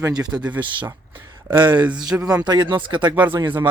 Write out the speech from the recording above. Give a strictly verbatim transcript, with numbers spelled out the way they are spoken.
Będzie wtedy wyższa. E, Żeby Wam ta jednostka tak bardzo nie zamarła.